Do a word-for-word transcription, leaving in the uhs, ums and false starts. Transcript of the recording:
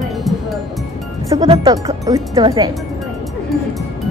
そこだと映ってません。